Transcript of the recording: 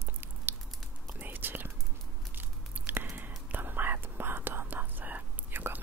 Ne içelim? Tamam hayatım, bana da ondan sonra. Yok ama.